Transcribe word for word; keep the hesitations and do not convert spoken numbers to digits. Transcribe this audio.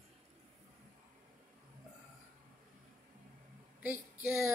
Cái.